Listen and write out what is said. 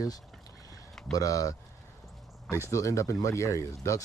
But they still end up in muddy areas. Ducks.